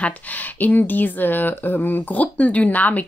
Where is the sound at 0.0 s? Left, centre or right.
Left.